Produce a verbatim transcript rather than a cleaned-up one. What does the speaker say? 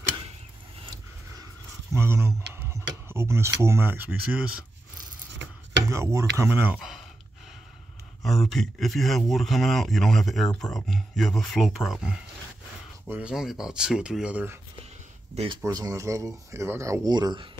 I'm not gonna open this full max, but you see this? You got water coming out. I repeat, if you have water coming out, you don't have an air problem. You have a flow problem. Well, there's only about two or three other baseboards on this level. If I got water,